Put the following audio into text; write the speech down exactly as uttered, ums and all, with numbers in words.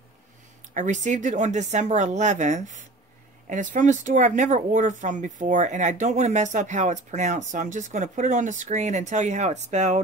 I received it on December eleventh, and it's from a store I've never ordered from before, and I don't want to mess up how it's pronounced, so I'm just going to put it on the screen and tell you how it's spelled.